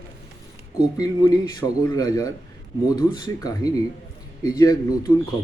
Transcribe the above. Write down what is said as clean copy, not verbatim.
কপিলমুনি সগর রাজার মধুর সে কাহিনী, এই যে এক নতুন খবর।